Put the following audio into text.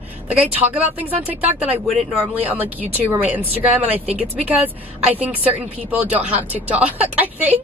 Like, I talk about things on TikTok that I wouldn't normally on like YouTube or my Instagram, and I think it's because I think certain people don't have TikTok, I think.